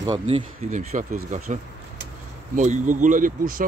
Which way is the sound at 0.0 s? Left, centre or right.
Centre.